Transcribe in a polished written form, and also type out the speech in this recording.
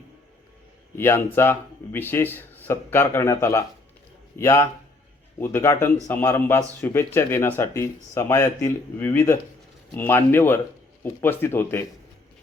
यांचा विशेष सत्कार करण्यात आला. या उद्घाटन समारंभास शुभेच्छा देण्यासाठी समाजातील विविध मान्यवर उपस्थित होते.